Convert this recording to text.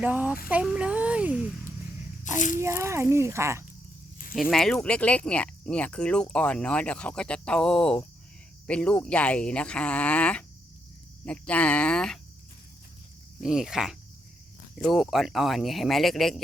ดอกเต็มเลย ไอ้ย่านี่ค่ะ เห็นไหมลูกเล็ก ๆ เนี่ยคือลูกอ่อนเนาะเดี๋ยวเขาก็จะโต เป็นลูกใหญ่นะคะ นะจ๊ะ นี่ค่ะ ลูกอ่อนๆนี่เห็นไหมเล็กๆ